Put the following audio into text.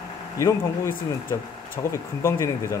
이런 방법이 있으면 진짜 작업이 금방 진행되잖아.